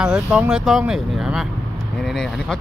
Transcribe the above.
เลยตรงเลยตรงนี่นี่เห็นไหมนี่นี่นี่อันนี้เขา